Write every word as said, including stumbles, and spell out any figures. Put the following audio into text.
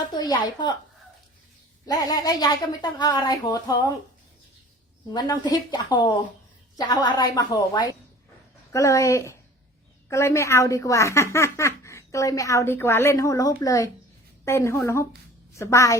ตัวใหญ่เพราะ และและและยายก็ไม่ต้องเอาอะไรห่อท้อง เหมือนน้องทิพย์จะห่อจะเอาอะไรมาห่อไว้ ก็เลย ก็เลยไม่เอาดีกว่า ก็เลยไม่เอาดีกว่าเล่นฮูลาฮุปเลย เต้นฮูลาฮุปสบาย